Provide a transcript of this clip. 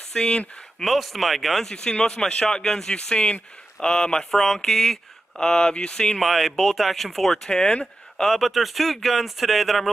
Seen most of my guns. You've seen most of my shotguns. You've seen my Franchi. You've seen my bolt action 410. But there's two guns today that I'm